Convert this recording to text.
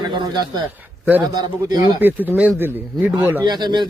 करू नको जास्त. सर, जरा बघू ते. UPSC mains दिली, नीट बोला. PSI mains.